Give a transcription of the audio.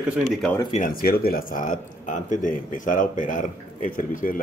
Esos indicadores financieros de la SAAD antes de empezar a operar el servicio de la